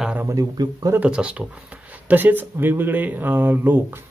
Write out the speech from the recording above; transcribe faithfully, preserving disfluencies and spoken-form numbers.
आहारामध्ये उपयोग करतच असतो. तसेच वेगवेगळे लोक.